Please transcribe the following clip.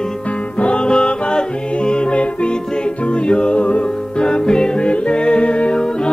Manman Mari, men pitit ou yo, k ape rele w.